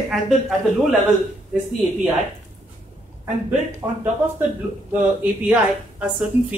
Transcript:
At the low level is the API, and built on top of the API are certain features.